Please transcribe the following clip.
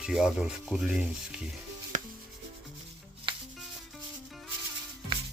Adolf Kudliński.